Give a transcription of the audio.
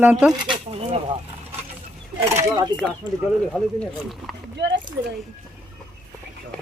তো। জোরে।